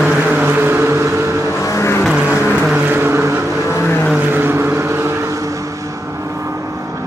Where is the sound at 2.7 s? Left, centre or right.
Right.